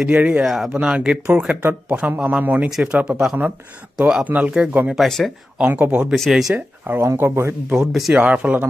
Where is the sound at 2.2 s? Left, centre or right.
Centre.